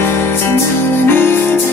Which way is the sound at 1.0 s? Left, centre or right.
Left.